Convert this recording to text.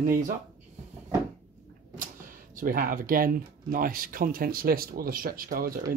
These up. So we have, again, nice contents list, all the stretch goals that are in.